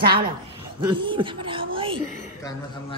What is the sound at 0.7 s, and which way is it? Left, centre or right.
A woman's voice, centre.